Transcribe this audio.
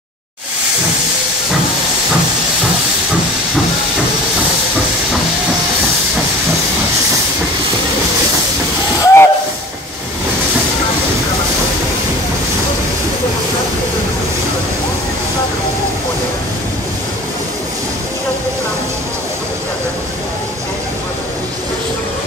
(no speech)